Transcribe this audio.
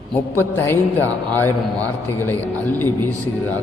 35,000 வார்த்தைகளை அள்ளி வீசுகிறார்.